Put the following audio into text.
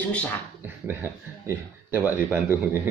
Susah. Nah, iya, coba dibantu.